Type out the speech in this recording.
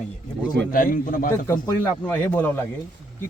हे बरोबर नाही. तर कंपनीला आपल्याला हे बोलावं लागेल की.